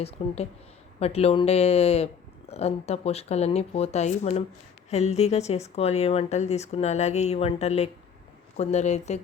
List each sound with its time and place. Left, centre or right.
0.2 s speech: left